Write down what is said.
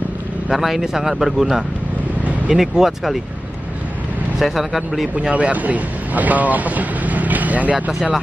Karena ini sangat berguna. Ini kuat sekali. Saya sarankan beli punya WR3 atau apa sih yang di atasnya lah.